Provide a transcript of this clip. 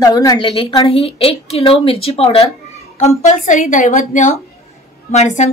दळून आणलेली, कारण ही 1 किलो मिरची पावडर कंपल्सरी दैवज्ञ माणसां.